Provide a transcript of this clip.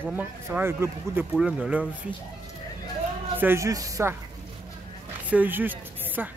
Vraiment, ça va régler beaucoup de problèmes dans leur vie. C'est juste ça. C'est juste ça.